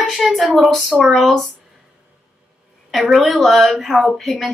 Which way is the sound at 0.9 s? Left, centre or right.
Right.